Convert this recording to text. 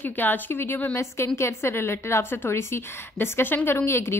क्योंकि आज की वीडियो में मैं स्किन केयर से रिलेटेड आपसे थोड़ी सी डिस्कशन करूंगी, एक।